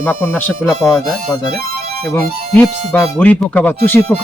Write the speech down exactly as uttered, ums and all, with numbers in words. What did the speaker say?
মাকড়নাশকগুলো পাওয়া যায় বাজারে এবং টিপস বা গুড়ি পোকা বা চুষি পোকা।